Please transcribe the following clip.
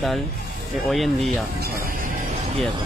Hoy en día, ¿verdad? Y eso.